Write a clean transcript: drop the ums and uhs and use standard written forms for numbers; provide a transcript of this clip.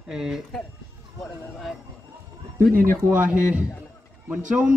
Tuni nikho a hi mun chom.